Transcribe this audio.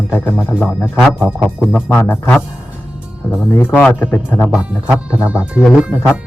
ใจกันมาตลอดนะครับ ขอขอบคุณมากๆนะครับ สำหรับวันนี้ก็จะเป็นธนบัตรนะครับ ธนบัตรที่ระลึกนะครับ